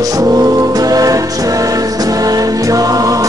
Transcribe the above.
Uveče zemlja.